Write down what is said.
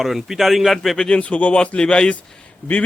পারবেন। Peter England, Pepe jeans, Hugo Boss, Levi's.